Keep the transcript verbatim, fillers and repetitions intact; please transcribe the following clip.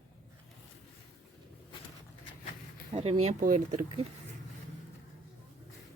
அருமையாக பூ எடுத்திருக்கு.